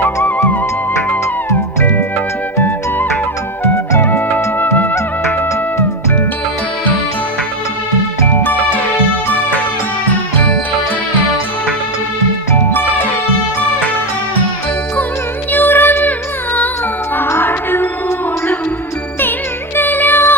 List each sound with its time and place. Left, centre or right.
1.5 s music: left
4.0 s music: left
8.3 s music: left
10.1 s music: left
15.5 s music: left
17.2 s music: left
19.7 s music: left